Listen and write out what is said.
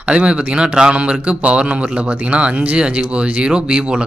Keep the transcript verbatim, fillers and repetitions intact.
அதே மாதிரி பார்த்தீங்கன்னா ட்ரா நம்பருக்கு பவர் நம்பரில் பார்த்தீங்கன்னா அஞ்சு, அஞ்சுக்கு power zero, B போர்டில்.